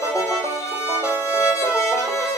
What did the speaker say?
(no speech)